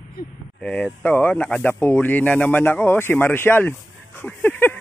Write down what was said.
Eto, nakadapuli na naman ako, si Marshall.